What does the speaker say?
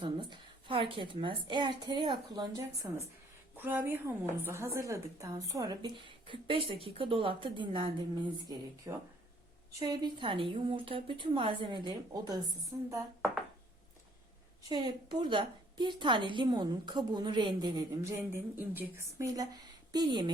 Fark etmez. Eğer tereyağı kullanacaksanız kurabiye hamurunuzu hazırladıktan sonra bir 45 dakika dolapta dinlendirmeniz gerekiyor. Şöyle bir tane yumurta, bütün malzemelerim oda ısısında. Şöyle burada bir tane limonun kabuğunu rendeledim. Rendenin ince kısmıyla bir yemek